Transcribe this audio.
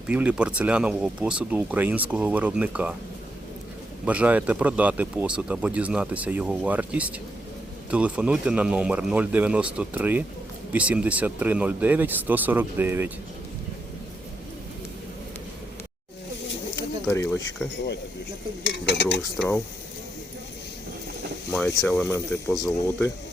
Купівлі порцелянового посуду українського виробника. Бажаєте продати посуд або дізнатися його вартість? Телефонуйте на номер 093 8309 149. Тарілочка для других страв. Маються елементи позолоти.